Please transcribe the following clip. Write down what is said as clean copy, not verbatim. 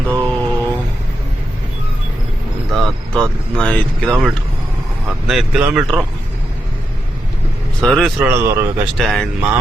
ಒಂದು 10-15 kilometre, 15 kilometre service ರೋಡಲ್ಲಿ ಬರ್ಬೇಕಷ್ಟೇ.